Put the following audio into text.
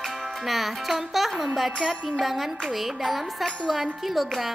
Nah, contoh membaca timbangan kue dalam satuan kilogram.